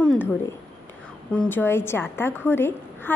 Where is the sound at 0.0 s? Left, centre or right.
Centre.